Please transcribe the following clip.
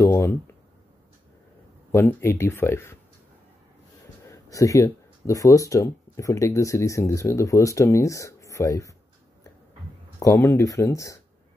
So on 185. So here the first term, if I take the series in this way, the first term is 5. Common difference